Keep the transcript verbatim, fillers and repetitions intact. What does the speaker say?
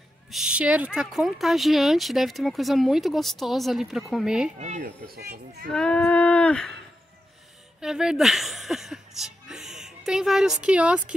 O cheiro tá contagiante, deve ter uma coisa muito gostosa ali pra comer. Ali, o pessoal fazendo churrasco. Ah, é verdade. Tem vários quiosques.